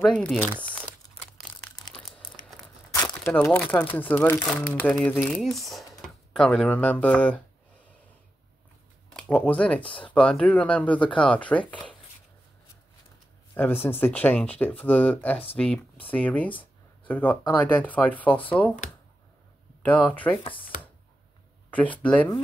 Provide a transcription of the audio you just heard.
Radiance. It's been a long time since I've opened any of these. Can't really remember what was in it, but I do remember the card trick ever since they changed it for the SV series. So we've got Unidentified Fossil, Dartrix, Drifblim.